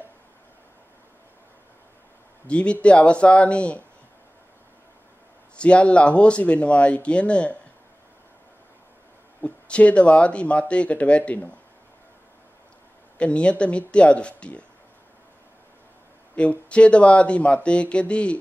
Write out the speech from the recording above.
ජීවිතයේ අවසානයේ සියල්ල අහෝසි වෙනවායි කියන උච්ඡේදවාදී මතයකට වැටෙනවා. ඒක නියත මිත්‍යා දෘෂ්ටිය. ඒ උච්ඡේදවාදී මතයකදී.